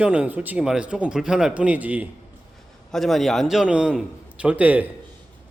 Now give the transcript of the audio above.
는 솔직히 말해서 조금 불편할 뿐이지. 하지만 이 안전은 절대.